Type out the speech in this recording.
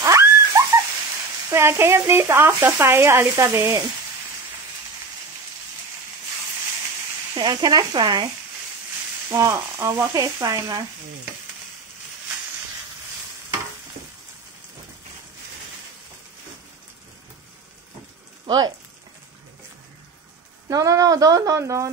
Wait, can you please off the fire a little bit? Wait, can I fry? 我可以 fry 吗？ Wait. No, no, no, don't, don't, don't.